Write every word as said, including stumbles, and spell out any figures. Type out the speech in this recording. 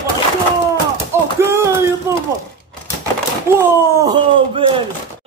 Okay يا بابا. Wow بيل.